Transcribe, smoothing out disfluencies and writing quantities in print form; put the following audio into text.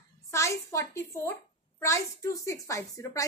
Size 44, price 2650. Price.